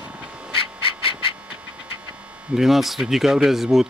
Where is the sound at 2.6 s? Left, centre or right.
Centre.